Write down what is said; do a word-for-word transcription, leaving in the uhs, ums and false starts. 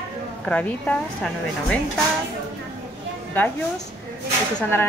Crabitas a nueve noventa, gallos, estos andarán.